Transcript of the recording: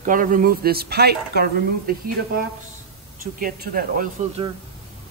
Gotta remove this pipe, gotta remove the heater box to get to that oil filter.